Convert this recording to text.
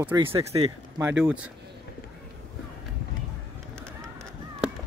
360, my dudes.